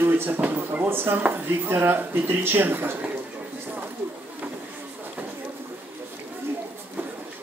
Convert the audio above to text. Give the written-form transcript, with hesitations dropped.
Под руководством Виктора Петриченко.